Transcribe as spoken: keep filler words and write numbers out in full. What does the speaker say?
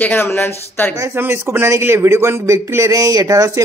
बनाना start. हम इसको बनाने के लिए वीडियोकॉन की बैटरी ले रहे हैं, ये अठारह सौ।